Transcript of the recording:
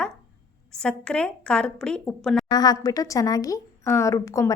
ಸಕ್ಕರೆ, ಖಾರದ ಪುಡಿ, ಉಪ್ಪನ್ನು ಹಾಕಿಬಿಟ್ಟು ಚೆನ್ನಾಗಿ ರುಬ್ಕೊಂಬರೋಣ.